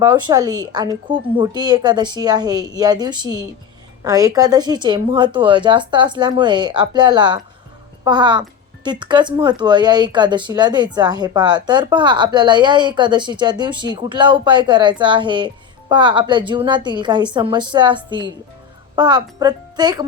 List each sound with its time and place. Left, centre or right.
0.0 s speech: centre